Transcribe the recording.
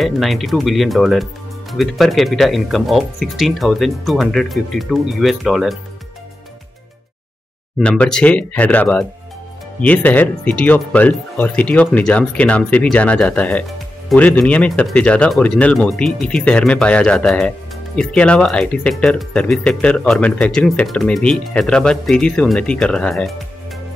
92 billion dollar with per capita income of 16,252 US dollar। Number 6, Hyderabad. ये शहर city of pearls और city of Nizams के नाम से भी जाना जाता है। पूरे दुनिया में सबसे ज़्यादा ओरिजिनल मोती इसी शहर में पाया जाता है। इसके अलावा IT sector, service sector और मैन्युफैक्चरिंग सेक्टर में भी हैदराबाद तेजी से उन्नति कर रहा है।